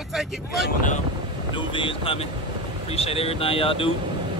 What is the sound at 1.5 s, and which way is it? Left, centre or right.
Speech, centre.